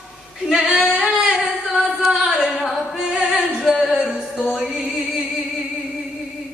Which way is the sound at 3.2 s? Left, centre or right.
Centre.